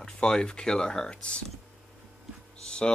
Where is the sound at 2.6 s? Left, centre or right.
Centre.